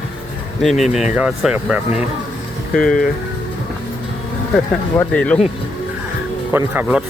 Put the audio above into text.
นี่นี่นี่ก็เสิร์ฟแบบนี้ คือ วัดดีลุง คนขับรถ